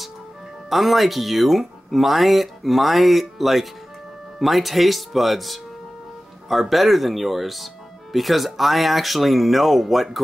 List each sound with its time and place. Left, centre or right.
0.7 s speech: centre